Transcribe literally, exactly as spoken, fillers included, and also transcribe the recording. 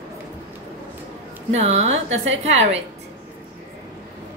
No, that's a carrot.